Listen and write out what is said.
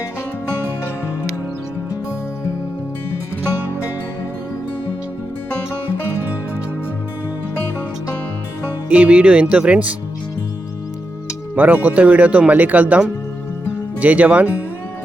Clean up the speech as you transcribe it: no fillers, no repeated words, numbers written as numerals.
ఈ వీడియో ఎంతో ఫ్రెండ్స్. మరో కొత్త వీడియోతో మళ్ళీ కలుద్దాం. జై జవాన్.